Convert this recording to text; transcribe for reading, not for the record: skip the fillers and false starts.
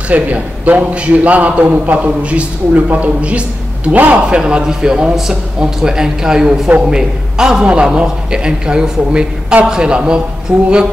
Très bien. Donc, l'anatomopathologiste ou le pathologiste doit faire la différence entre un caillot formé avant la mort et un caillot formé après la mort pour